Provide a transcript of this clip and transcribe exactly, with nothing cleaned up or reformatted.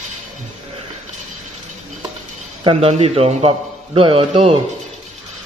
ขั้นตอนที่สองปรับด้วย auto.